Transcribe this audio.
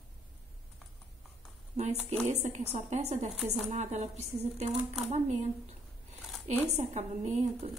Não esqueça que a sua peça de artesanato, ela precisa ter um acabamento. Esse acabamento,